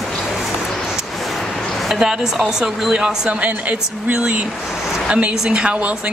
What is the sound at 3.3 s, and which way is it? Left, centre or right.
Speech, right.